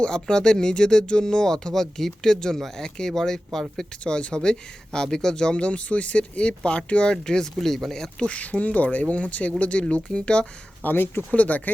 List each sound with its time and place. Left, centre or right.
0.0 s speech: left
4.0 s speech: left
7.5 s speech: centre
8.2 s speech: left
10.8 s speech: left
11.3 s speech: left